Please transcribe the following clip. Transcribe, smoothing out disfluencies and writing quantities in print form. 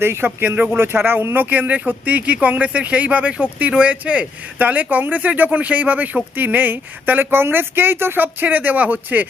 এইসব কেন্দ্রগুলো ছাড়া অন্য কেন্দ্রে সত্যিই কি কংগ্রেসের সেইভাবে শক্তি রয়েছে? তাহলে কংগ্রেসের যখন সেইভাবে শক্তি নেই, তাহলে কংগ্রেসকেই তো সব ছেড়ে দেওয়া হচ্ছে।